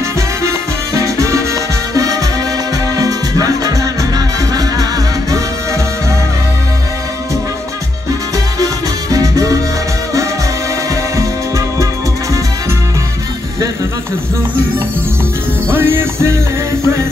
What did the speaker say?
De la noche azul, hoy es el eco.